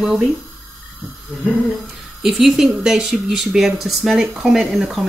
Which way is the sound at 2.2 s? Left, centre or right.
Centre.